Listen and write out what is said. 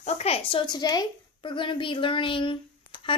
Okay, so today we're going to be learning how